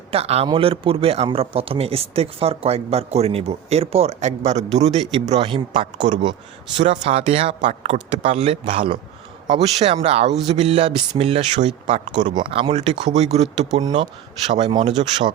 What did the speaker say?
একটা আমলের পূর্বে আমরা প্রথমে ইস্তেগফার কয়েকবার করে নিব, এরপর একবার দুরুদে ইব্রাহিম পাঠ করব। সূরা ফাতিহা পাঠ করতে পারলে ভালো। অবশ্যই আমরা আউযুবিল্লাহ বিসমিল্লাহ সহিত পাঠ করব। আমলটি খুবই গুরুত্বপূর্ণ, সবাই মনোযোগ সহ।